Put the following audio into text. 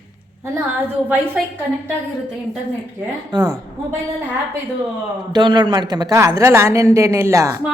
ಅಲ್ಲ, ಅದು wifi connect ಆಗಿರುತ್ತೆ ಇಂಟರ್ನೆಟ್ಗೆ. ಮೊಬೈಲಲ್ಲಿ ಆ್ಯಪ್ ಇದು. ಡೌನ್ಲೋಡ್ ಮಾಡ್ಕೊಬೇಕಾ? ಅದ್ರಲ್ಲಿ ಆನೇನಿಲ್ಲ.